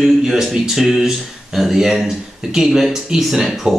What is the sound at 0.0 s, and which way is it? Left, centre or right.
Speech, centre.